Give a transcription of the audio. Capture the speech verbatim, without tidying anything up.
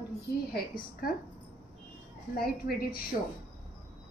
और ये है इसका light weighted shawl.